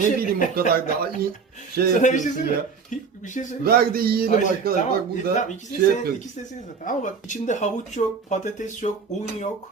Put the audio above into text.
Ne bileyim o kadar da şey Sana bir şey söyleyeyim yapıyorsun ya. Mi? Bir şey söyleyeyim mi? Ver de yiyelim arkadaş. Ayşe, Tamam, Bak burada tamam, ikisi de senin, şey yapıyoruz. İkisi de senin zaten. Ama bak, içinde havuç yok, patates yok, un yok.